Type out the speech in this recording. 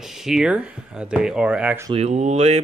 Here, they are actually labeled.